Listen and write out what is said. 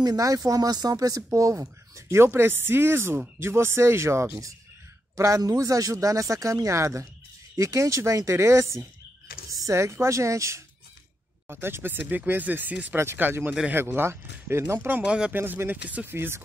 Disseminar informação para esse povo. E eu preciso de vocês, jovens, para nos ajudar nessa caminhada. E quem tiver interesse, segue com a gente. É importante perceber que o exercício praticado de maneira regular, ele não promove apenas benefício físico.